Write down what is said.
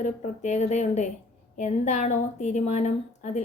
ഒരു പ്രത്യേകതയുണ്ട്. എന്താണോ തീരുമാനം അതിൽ.